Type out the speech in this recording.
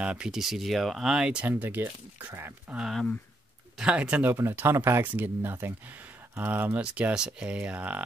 PTCGO, I tend to get crap. I tend to open a ton of packs and get nothing. Let's guess a...